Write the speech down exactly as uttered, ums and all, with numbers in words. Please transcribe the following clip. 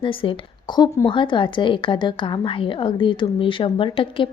नसेल, खूप महत्त्वाचं एखादं काम आहे, अगदी तुम्ही शंभर टक्के.